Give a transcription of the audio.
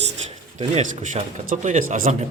To nie jest kosiarka. Co to jest? A zamiast.